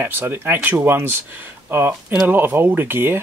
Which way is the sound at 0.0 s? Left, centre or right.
Right.